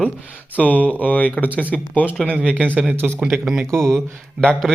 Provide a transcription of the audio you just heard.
So ఇక్కడ వచ్చేసి post అనేది వేకెన్సీ అనేది చూసుకుంటే ఇక్కడ మీకు డాక్టర్.